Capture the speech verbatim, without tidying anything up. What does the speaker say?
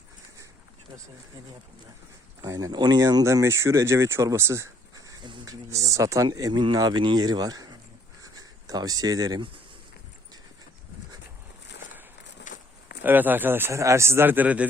Şurası yeni yapıldı. Aynen. Onun yanında meşhur Ecevit çorbası Emin yeri var. satan Emin abinin yeri var. Tavsiye ederim. Evet arkadaşlar, Ersizler Dere dedik.